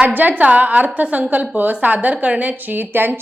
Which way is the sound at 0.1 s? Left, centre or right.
Right.